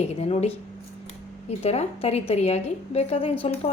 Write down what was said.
ಹೇಗಿದೆ ನೋಡಿ. ಈ ಥರ ತರಿ ತರಿಯಾಗಿ ಬೇಕಾದರೆ ಇನ್ನು ಸ್ವಲ್ಪ.